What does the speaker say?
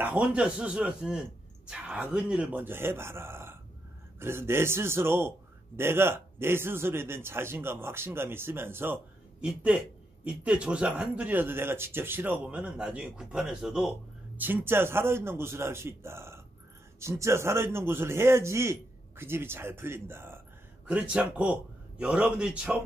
나 혼자 스스로 할 수 있는 작은 일을 먼저 해봐라. 그래서 내 스스로, 내가 내 스스로에 대한 자신감, 확신감이 있으면서 이때 조상 한둘이라도 내가 직접 실어보면은 나중에 굿판에서도 진짜 살아있는 굿을 할 수 있다. 진짜 살아있는 굿을 해야지 그 집이 잘 풀린다. 그렇지 않고 여러분들이 처음